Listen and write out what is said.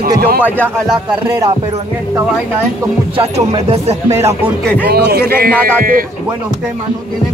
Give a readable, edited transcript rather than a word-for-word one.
Que yo vaya a la carrera, pero en esta vaina estos muchachos me desesperan porque no tienen nada de buenos temas, no tienen.